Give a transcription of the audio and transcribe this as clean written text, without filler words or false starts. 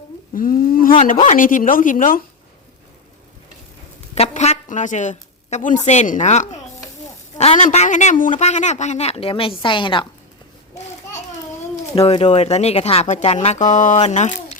ฮ้อนนะบ่นี่ ถิ่มลง ถิ่มลง กับผักเนาะเชอ กับวุ้นเส้นเนาะ เอาน้ำปลาให้แน่ หมูนะ ปลาให้แน่ ปลาให้แน่ เดี๋ยวแม่สิใส่ให้ดอก โดย ตอนนี้ก็ถ่าพ่อจันมาก่อนเนาะ